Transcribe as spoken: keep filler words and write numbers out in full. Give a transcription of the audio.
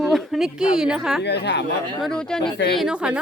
นิกกี้นะคะ นี่ไงถามว่า มาดูเจ้านิกกี้เนาะค่ะเนาะ